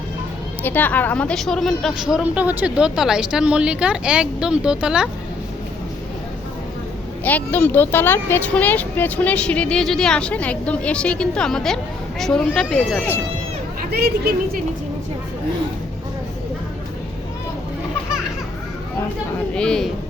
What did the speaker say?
এটা। আর আমাদের শোরুমটা হচ্ছে দোতলা, ইস্টার্ন মল্লিকার একদম দোতলা, একদম দোতলার পেছনের সিঁড়ি দিয়ে যদি আসেন, একদম এসেই কিন্তু আমাদের শোরুমটা পেয়ে যাচ্ছেন। এদিকে নিচে নিচে নিচে আছে। আরে।